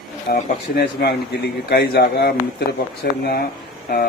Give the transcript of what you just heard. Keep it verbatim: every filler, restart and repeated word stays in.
अ, पक्षाने अशी मागणी केली की काही जागा मित्र पक्षांना. अ,